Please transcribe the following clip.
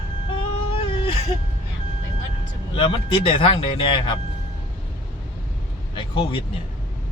โอ้ย ยากไปหมดซุมื้อ แล้วมันติดได้ทางใดแน่ครับ ไอ้โควิดเนี่ย